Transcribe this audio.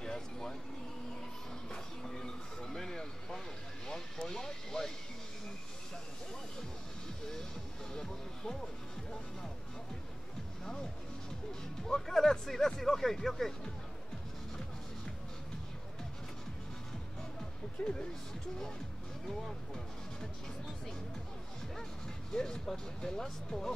Ask why? In Romanian pound, 1 point white. Okay, let's see, let's see. Okay. Okay, there is 2-1. 2-1 for But she's losing. Yes, but the last point.